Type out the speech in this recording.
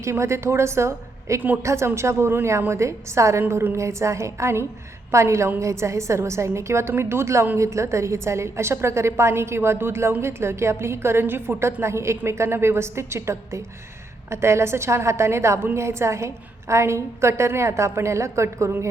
मध्ये थोडंसं एक मोठा चमचा भरून यामध्ये सारण भरून घ्यायचं आहे आणि पाणी लावून घ्यायचं आहे सर्व साईडने, किंवा तुम्ही दूध लावून घेतलं तरीही चालेल. अशा प्रकारे पाणी किंवा दूध लावून घेतलं की आपली ही करंजी फुटत नाही, एकमेकांना व्यवस्थित चिटकते. आता याला असं छान हाताने दाबून घ्यायचं आहे आणि कटरने आता आपण याला कट करून घेणार.